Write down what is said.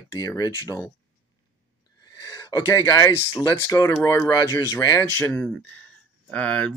The original. Okay, guys, let's go to Roy Rogers Ranch and